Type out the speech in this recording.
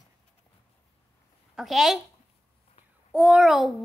Okay? Or a